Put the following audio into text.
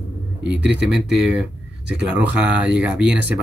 Y tristemente, si es que la Roja llega bien a ese